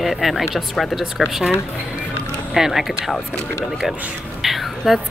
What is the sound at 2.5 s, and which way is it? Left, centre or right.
Speech, centre.